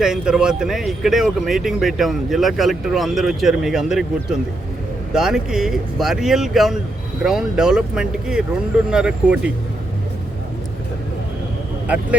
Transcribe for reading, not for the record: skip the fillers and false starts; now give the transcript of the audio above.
అయిన తర్వాతనే ఇక్కడే ఒక మీటింగ్ పెట్టాం. జిల్లా కలెక్టర్ అందరూ వచ్చారు, మీకు అందరికీ గుర్తుంది. దానికి బరియల్ గ్రౌండ్ డెవలప్మెంట్కి 2.5 కోటి. అట్లే.